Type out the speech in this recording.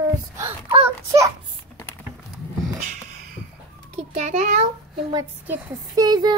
Oh, chips! Get that out, and let's get the scissors.